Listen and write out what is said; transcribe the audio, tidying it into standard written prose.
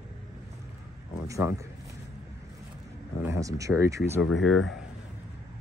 On the trunk. And I have some cherry trees over here.